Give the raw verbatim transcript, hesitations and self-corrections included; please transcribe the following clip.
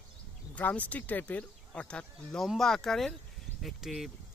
Drumstick টাইপের, অর্থাৎ লম্বা আকারের একটি।